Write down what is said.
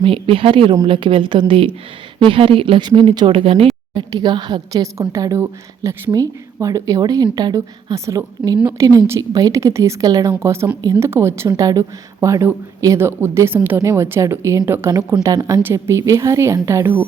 విహారీ రూమ్లోకి వెళ్తుంది. విహారీ లక్ష్మిని చూడగానే గట్టిగా హగ్ చేసుకుంటాడు. లక్ష్మి, వాడు ఎవడై ఉంటాడు? అసలు నిన్ను ఇంటి నుంచి బయటికి తీసుకెళ్లడం కోసం ఎందుకు వచ్చుంటాడు? వాడు ఏదో ఉద్దేశంతోనే వచ్చాడు, ఏంటో కనుక్కుంటాను అని చెప్పి విహారీ అంటాడు.